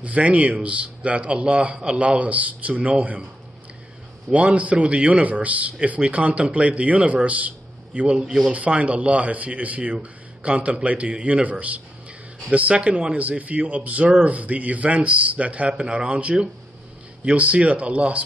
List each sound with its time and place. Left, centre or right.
0.0 s a man's voice: right
4.3 s a man's voice: right
8.1 s a man's voice: right